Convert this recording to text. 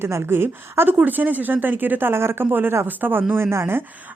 നൽകുകയും അത് കുടിച്ചതിന് ശേഷം തനിക്കൊരു തലകറക്കം പോലൊരു അവസ്ഥ വന്നു എന്നാണ്.